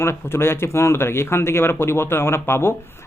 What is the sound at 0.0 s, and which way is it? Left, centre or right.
A man's voice, left.